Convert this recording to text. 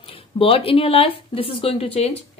But in your life, this is going to change.